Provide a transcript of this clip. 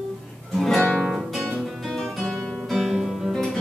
(no speech)